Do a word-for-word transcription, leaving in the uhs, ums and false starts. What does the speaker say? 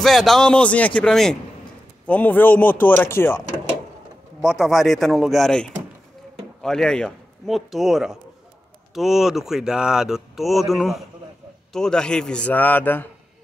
Vé, dá uma mãozinha aqui pra mim. Vamos ver o motor aqui, ó. Bota a vareta no lugar aí. Olha aí, ó. Motor, ó. Todo cuidado, todo no, toda revisada.